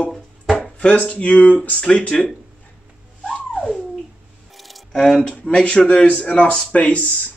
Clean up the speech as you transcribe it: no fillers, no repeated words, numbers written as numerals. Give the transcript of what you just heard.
First you slit it and make sure there is enough space.